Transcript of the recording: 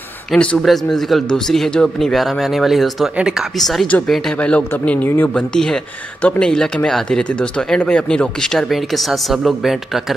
And सुब्राज musical दूसरी है जो अपनी व्यारा में आने वाली है दोस्तों। एंड काफ़ी सारी जो बैंड है भाई लोग तो अपनी न्यू न्यू बनती है तो अपने इलाके में आती रहती है दोस्तों। एंड भाई अपनी Rocky star band के साथ सब लोग बैंड टक्कर।